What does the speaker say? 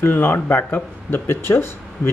Will not back up the pictures.